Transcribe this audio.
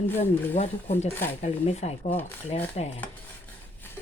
พื่อนๆหรือว่าทุกคนจะใส่กันหรือไม่ใส่ก็แล้วแต่